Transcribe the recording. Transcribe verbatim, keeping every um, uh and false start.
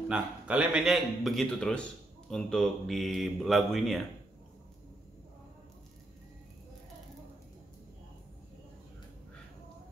Nah, kalian mainnya begitu terus untuk di lagu ini ya.